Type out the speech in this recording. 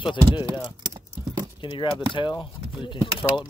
That's what they do, yeah. Can you grab the tail so you can control it?